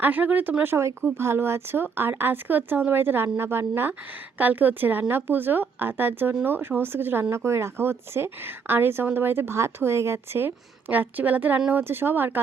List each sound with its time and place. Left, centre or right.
0.0 s speech: right